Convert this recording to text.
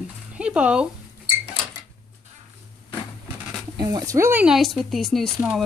Hey, Bo. And what's really nice with these new smaller